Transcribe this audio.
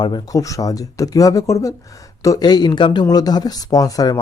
পারবেন খুব সহজে। তো কীভাবে করবেন? তো এই ইনকামটি মূলত হবে স্পন্সরের।